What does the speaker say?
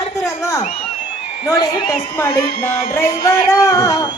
ಮಾಡ್ತೀರಲ್ವಾ? ನೋಡಿ, ಟೆಸ್ಟ್ ಮಾಡಿ. ನಾ ಡ್ರೈವರ.